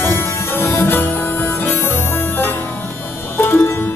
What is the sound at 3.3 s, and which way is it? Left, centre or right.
Music, left.